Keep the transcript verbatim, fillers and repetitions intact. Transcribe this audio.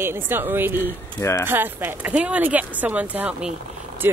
And it's not really Yeah. perfect. I think I'm gonna get someone to help me do